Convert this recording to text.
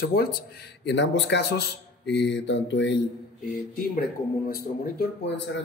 Volts. En ambos casos, tanto el timbre como nuestro monitor pueden ser.